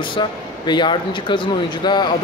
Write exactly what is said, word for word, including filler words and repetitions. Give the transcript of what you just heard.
Olursa ve yardımcı kadın oyuncu da.